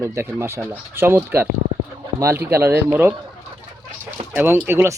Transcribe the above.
দেখেন মাশাআল্লাহ, চমৎকার মাল্টি কালারের মোরগ। এবং এগুলো।